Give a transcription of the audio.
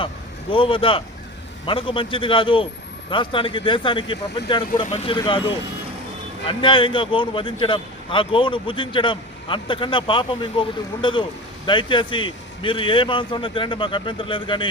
గోవధ మనకు మంచిది కాదు, రాష్ట్రానికి, దేశానికి, ప్రపంచానికి కూడా మంచిది కాదు. అన్యాయంగా గోవును వధించడం, ఆ గోవును భుజించడం అంతకన్నా పాపం ఇంకొకటి ఉండదు. దయచేసి మీరు ఏ మాంసం తినండి, మాకు అభ్యంతరం లేదు. కానీ.